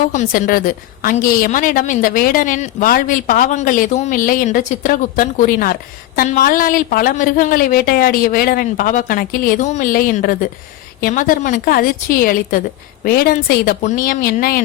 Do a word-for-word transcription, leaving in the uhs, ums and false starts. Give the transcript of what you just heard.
யமலோகம் சென்றது. அங்கே யமனிடம் இந்த வேடனின் வாழ்வில் பாவங்கள் எதுவும் இல்லை என்று சித்திரகுப்தன் கூறினார். தன் வாழ்நாளில் பல மிருகங்களை வேட்டையாடிய வேடனின் பாவ கணக்கில் எதுவும் இல்லை என்றது யமதர்மனுக்கு அதிர்ச்சியை அளித்தது. வேடன் செய்த புண்ணியம் என்ன?